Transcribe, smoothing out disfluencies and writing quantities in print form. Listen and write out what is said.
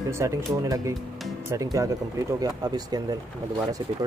फिर setting show होने लग गई, सेटिंग पे आकर कंप्लीट हो गया। अब इसके अंदर मैं दोबारा से पेपर।